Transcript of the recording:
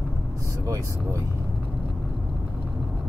すごいすごい。